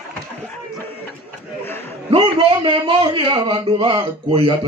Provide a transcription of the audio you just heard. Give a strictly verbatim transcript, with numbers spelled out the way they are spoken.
Nundu amemogia vandu vakuya.